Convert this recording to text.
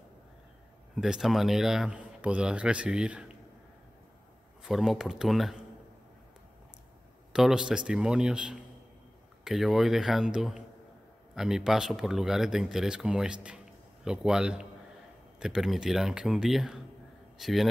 De esta manera podrás recibir de forma oportuna todos los testimonios que yo voy dejando a mi paso por lugares de interés como este, lo cual te permitirán que un día, si vienes